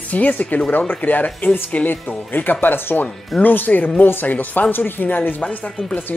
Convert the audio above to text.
Si ese que lograron recrear el esqueleto, el caparazón, luce hermosa y los fans originales van a estar complacidos.